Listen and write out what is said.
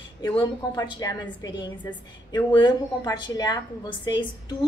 Eu amo compartilhar minhas experiências, eu amo compartilhar com vocês tudo.